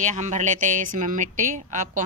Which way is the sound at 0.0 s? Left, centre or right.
Right.